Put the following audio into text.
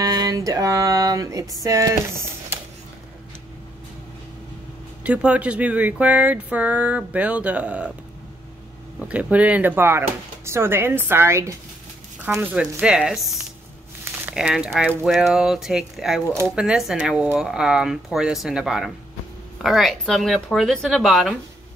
And it says 2 pouches may be required for build up. Okay, put it in the bottom. So the inside comes with this, and I will open this and I will pour this in the bottom. All right, so I'm gonna pour this in the bottom.